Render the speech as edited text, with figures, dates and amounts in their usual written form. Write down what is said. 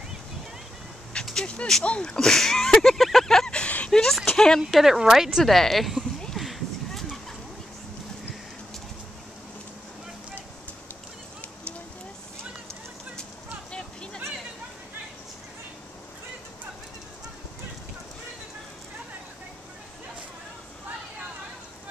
Your food. Oh! You just can't get it right today. Man, it's kind of moist. You want this? They have peanuts here.